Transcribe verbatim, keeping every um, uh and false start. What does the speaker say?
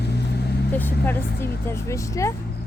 To jeszcze parę z tymi też wyślę.